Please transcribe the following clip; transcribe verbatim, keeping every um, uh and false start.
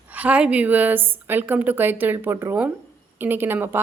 Hi viewers, welcome to கைத்தொழில் போற்றுவோம். இன்றைக்கி நம்ம.